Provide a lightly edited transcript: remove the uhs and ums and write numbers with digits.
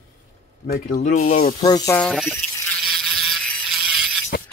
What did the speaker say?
Make it a little lower profile.